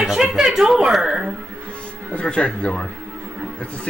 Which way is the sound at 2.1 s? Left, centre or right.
Centre.